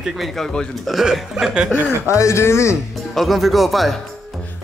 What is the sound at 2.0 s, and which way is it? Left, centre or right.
Speech, left.